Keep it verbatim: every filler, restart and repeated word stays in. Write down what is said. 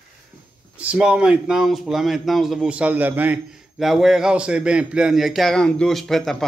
Simard Maintenance pour la maintenance de vos salles de bain. La warehouse est bien pleine. Il y a quarante douches prêtes à partir.